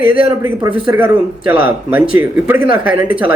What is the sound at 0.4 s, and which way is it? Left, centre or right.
A man's voice, centre.